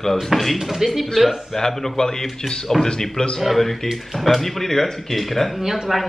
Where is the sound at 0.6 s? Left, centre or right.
Centre.